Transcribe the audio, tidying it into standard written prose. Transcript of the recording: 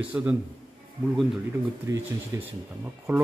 쓰던 물건들 이런 것들이 전시되어 있습니다. 막.